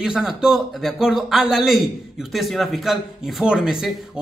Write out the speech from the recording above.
Ellos han actuado de acuerdo a la ley. Y usted, señora fiscal, infórmese.